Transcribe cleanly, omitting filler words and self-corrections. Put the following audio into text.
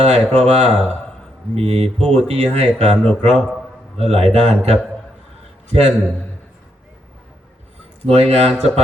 ได้เพราะว่า มีผู้ที่ให้การอนุเคราะห์หลายด้านครับ เช่น หน่วยงานสภา